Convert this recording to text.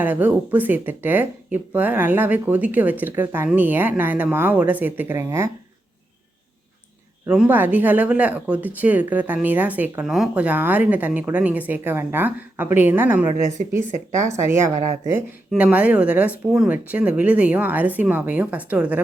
அளவு உப்பு சேர்த்துட்டு இப்போ நல்லாவே கொதிக்க வச்சுருக்கிற தண்ணியை நான் இந்த மாவோட சேர்த்துக்கிறேங்க. ரொம்ப அதிக அளவில் கொதித்து இருக்கிற தண்ணி தான் சேர்க்கணும். கொஞ்சம் ஆறின தண்ணி கூட நீங்கள் சேர்க்க வேண்டாம். அப்படி இருந்தால் நம்மளோட ரெசிபி செட்டாக சரியாக வராது. இந்த மாதிரி ஒரு தடவை ஸ்பூன் வச்சு அந்த விழுதையும் அரிசி மாவையும் ஃபஸ்ட்டு ஒரு தடவை.